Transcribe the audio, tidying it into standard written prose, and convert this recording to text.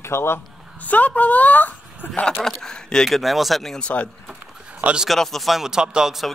Colour. What's up, brother? Yeah, good man. What's happening inside? I just got off the phone with Topdog, so we're